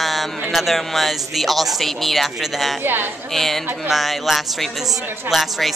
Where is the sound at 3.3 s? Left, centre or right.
Centre.